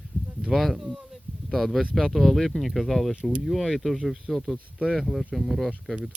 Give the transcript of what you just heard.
Та, 25 липня казали, що ой, то вже все тут стигло, вже мурашка.